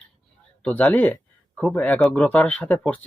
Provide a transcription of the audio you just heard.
তো জ্বালিয়ে খুব একাগ্রতার সাথে পড়ছি।